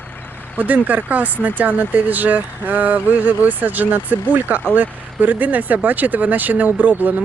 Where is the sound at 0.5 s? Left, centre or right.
Right.